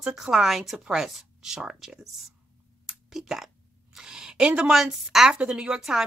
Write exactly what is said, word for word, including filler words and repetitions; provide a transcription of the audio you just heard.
Declined to press charges. Peep that. In the months after the New York Times